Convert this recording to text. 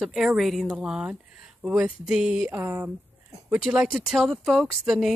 Of aerating the lawn with the, would you like to tell the folks the name?